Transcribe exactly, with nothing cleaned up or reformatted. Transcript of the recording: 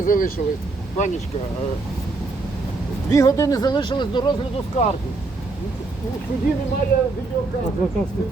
Залишились, панічка. е, Дві години залишилось до розгляду скарги. У суді немає відеокамери. Адвокат.